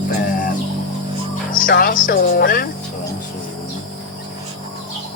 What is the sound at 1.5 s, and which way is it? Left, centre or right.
Speech, left.